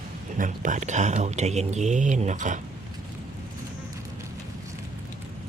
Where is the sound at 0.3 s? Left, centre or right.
Right.